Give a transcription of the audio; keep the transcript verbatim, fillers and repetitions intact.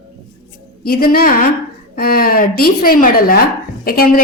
ಇದನ್ನ deep fry ಮಾಡಲ್ಲ, ಯಾಕೆಂದ್ರೆ.